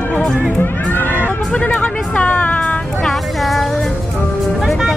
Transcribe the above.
So, pupunta na kami sa castle. Doon.